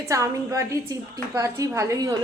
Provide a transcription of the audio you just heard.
Chowmein party, চিপটি party ভালোই হলো।